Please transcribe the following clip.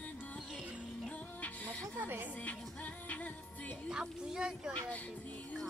엄마 살살해. 다 부셔줘야 됩니까?